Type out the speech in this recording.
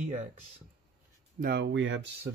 Now we have